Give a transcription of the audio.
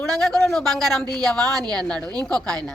చూడంగా కూడా నువ్వు బంగారం తీయవా అని అన్నాడు ఇంకొక ఆయన.